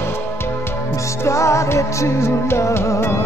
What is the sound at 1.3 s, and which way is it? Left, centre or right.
Music, left.